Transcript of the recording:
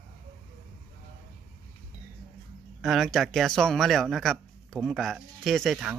หลังจากแกะซองมาแล้วนะครับ ผมก็เทใส่ถัง